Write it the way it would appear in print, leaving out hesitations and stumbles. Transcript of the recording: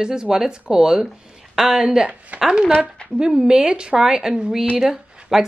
This is what it's called. And we may try and read like